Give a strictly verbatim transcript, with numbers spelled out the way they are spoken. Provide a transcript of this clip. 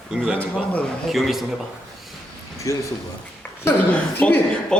의미가 있는 거야. 귀요미송 해봐. 귀요미송 뭐야? 이거 티비. 뻥.